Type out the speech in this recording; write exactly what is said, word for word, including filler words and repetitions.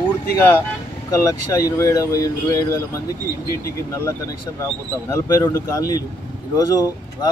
పూర్తిగా ఒక లక్ష ఇరవై ఏడు ఇరవై ఏడు వేల మందికి ఇంటింటికి నల్ల కనెక్షన్ రాబోతాం. నలభై రెండు కాలనీలు ఈరోజు.